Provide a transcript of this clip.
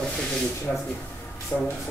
Většina z nich jsou.